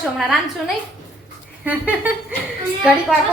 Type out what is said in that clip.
હમણાં રાંધશું નહીં, ઘડીક વાર.